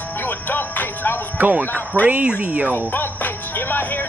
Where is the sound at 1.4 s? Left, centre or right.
Right.